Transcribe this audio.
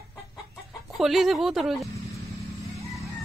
ଖୋଲିଥିବୁ ତ ରୋଜ।